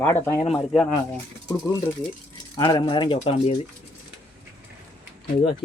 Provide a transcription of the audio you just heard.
வாடை பயங்கரமாக இருக்குது. ஆனால் குளு குளுன்னு இருக்குது. ஆனால் ரொம்ப நேரம் இங்கே உட்கார முடியாது. மெதுவாக.